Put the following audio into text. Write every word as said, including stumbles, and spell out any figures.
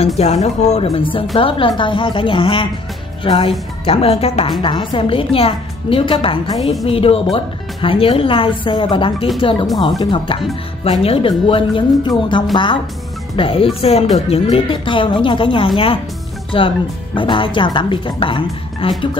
Mình chờ nó khô rồi mình sơn top lên thôi ha cả nhà ha. Rồi, cảm ơn các bạn đã xem clip nha. Nếu các bạn thấy video bổ ích, hãy nhớ like, share và đăng ký kênh ủng hộ cho Ngọc Cẩm. Và nhớ đừng quên nhấn chuông thông báo để xem được những clip tiếp theo nữa nha cả nhà nha. Rồi, bye bye, chào tạm biệt các bạn. À, chúc